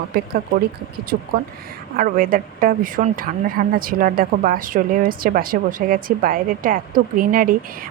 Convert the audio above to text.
অপেক্ষা করি কিছুক্ষণ। আর ওয়েদারটা ভীষণ ঠান্ডা ঠান্ডা ছিল। আর দেখো বাস চলে এসেছে, বাসে বসে গেছি। বাইরেটা এত গ্রিনারি।